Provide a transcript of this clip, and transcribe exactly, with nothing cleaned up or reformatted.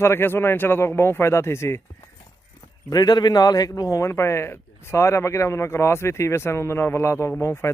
रखे सो ना, इंशाअल्लाह तो बहुत फायदा थी सी। ब्रीडर भी नाल एक दो होवन पे, सारे बकरियां उन्हां क्रॉस भी थी वैसन, उन्हां नाल वला तो बहुत फायदा।